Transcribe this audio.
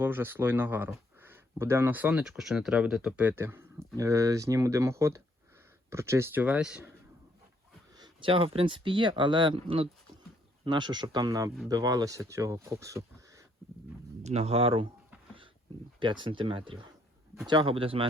Вже слой нагару. Буде в нас сонечко, що не треба буде топити. Зніму димоход, прочистю весь. Тяга, в принципі, є, але ну, нащо, щоб там набивалося цього коксу нагару 5 см. Тяга буде зменшена.